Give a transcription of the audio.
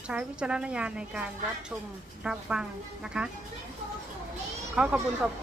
ใช้วิจารณญาณในการรับชมรับฟังนะคะ ขอขอบคุณขอบ